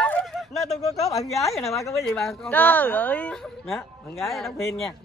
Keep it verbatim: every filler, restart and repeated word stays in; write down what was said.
Nói tôi có có bạn gái rồi nè ba, có cái gì bà con. Trời ơi. Đó, bạn gái đóng phim nha.